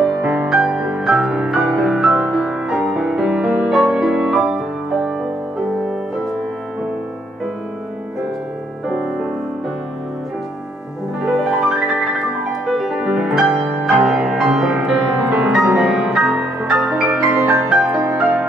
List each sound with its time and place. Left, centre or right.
0.2 s music: centre
11.2 s music: centre
17.1 s music: centre
17.6 s music: centre